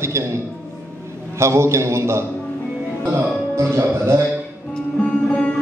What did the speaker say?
Dikin hevokên winda. Birca Belek.